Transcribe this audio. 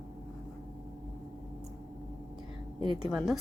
ಈ ರೀತಿ ಒಂದು.